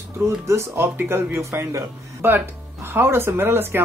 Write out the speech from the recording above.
Through this optical viewfinder. But how does a mirrorless camera